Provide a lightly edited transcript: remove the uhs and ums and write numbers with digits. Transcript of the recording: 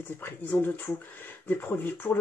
Prix. Ils ont de tout. Des produits pour le